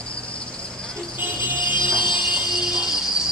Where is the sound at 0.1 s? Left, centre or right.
Left.